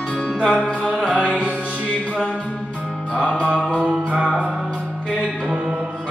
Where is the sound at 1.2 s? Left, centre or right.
Right.